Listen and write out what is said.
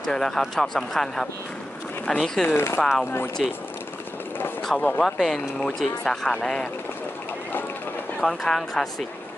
เจอแล้วครับ shop สำคัญครับ อันนี้คือฟาวมูจิ เขาบอกว่าเป็นมูจิสาขาแรก ค่อนข้างคลาสสิก